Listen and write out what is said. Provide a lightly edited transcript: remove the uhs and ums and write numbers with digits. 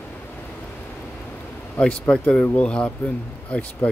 I expect that it will happen. I expect.